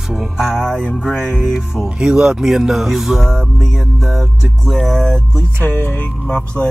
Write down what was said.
I am grateful. He loved me enough. He loved me enough to gladly take my place.